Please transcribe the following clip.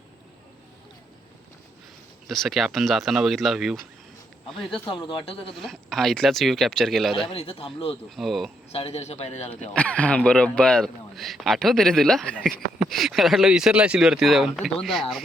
जसं की आपण जाताना बघितला व्ह्यू. आपण इथंच थांबलो होतो, आठवतं का तुला? हा, इथलाच व्ह्यू कॅप्चर केला होता. आपण इथं थांबलो होतो. हो. 450 पायऱ्या झालं तेव्हा. बरोबर, आठवते रे तुला? मला वाटलं विसरला असेल वरती जाऊन. दोनदा.